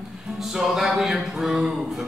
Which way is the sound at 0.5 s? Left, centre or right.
Centre.